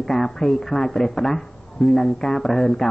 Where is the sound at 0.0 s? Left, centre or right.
Centre.